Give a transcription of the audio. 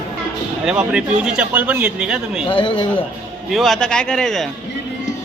अरे बापरे, पिऊची चप्पल पण घेतली का तुम्ही? पिऊ, आता काय करायचं?